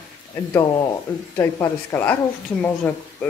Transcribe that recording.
do tej pary skalarów, czy może